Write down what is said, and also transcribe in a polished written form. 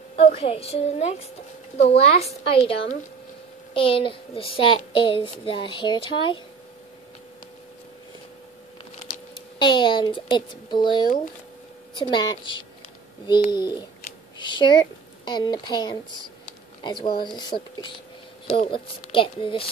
Okay, so the last item in the set is the hair tie. And it's blue to match the shirt and the pants, as well as the slippers. So let's get this.